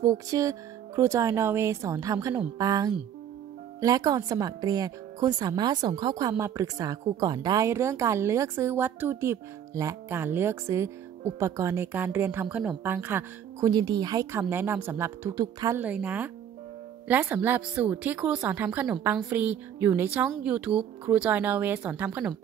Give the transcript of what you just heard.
ชื่อครูจอยนอร์เวย์สอนทำขนมปัง และก่อนสมัครเรียนคุณสามารถส่งข้อความมาปรึกษาครูก่อนได้เรื่องการเลือกซื้อวัตถุดิบ และการเลือกซื้ออุปกรณ์ในการเรียนทำขนมปังค่ะ คุณยินดีให้คำแนะนำสำหรับทุกๆท่านเลยนะ และสำหรับสูตรที่ครูสอนทำขนมปังฟรีอยู่ในช่อง YouTube ครูจอยนอร์เวย์สอนทำขนม